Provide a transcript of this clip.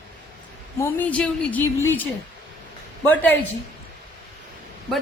Mummy છે, ઓલી જીભલી છે, બટાઈ છે.